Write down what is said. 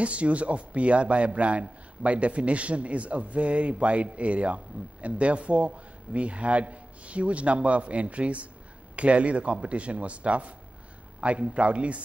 Best use of PR by a brand, by definition, is a very wide area, and therefore we had huge number of entries. Clearly the competition was tough. I can proudly